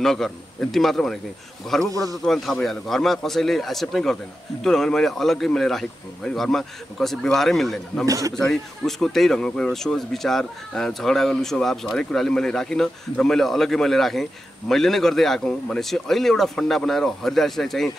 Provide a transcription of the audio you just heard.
नगर्नु, यति मात्र भनेको थिएँ। घरको कुरा त तपाईँलाई थाहा भइहाल्यो, घरमा कसैले एक्सेप्ट नै गर्दैन, त्यो ढङ्गले मैले अलग्गै मैले राखेको हुँ है। घरमा कसै व्यवहारै मिल्दैन, नमिल्छ पछाडि उसको त्यही ढङ्गको एउटा सोच विचार, झगडाको स्वभाव हरेक कुराले मैले राखिनँ र मैले अलग्गै मैले राखेँ, मैले नै गर्दै आएको हुँ। भनेपछि अहिले एउटा फन्डा बनाएर हरिदासलाई चाहिँ।